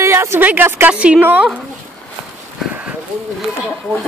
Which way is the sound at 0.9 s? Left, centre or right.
Centre.